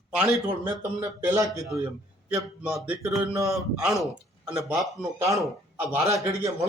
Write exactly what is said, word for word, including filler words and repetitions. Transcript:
પાણી ઢોળ, મેં તમને પહેલાં કીધું એમ કે દીકરીનું આણું અને બાપનું ટાણું આ વારા ઘડીએ.